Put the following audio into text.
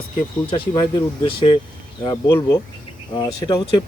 আজকে ফুল চাষি ভাইদের উদ্দেশ্যে বলবো, সেটা হচ্ছে।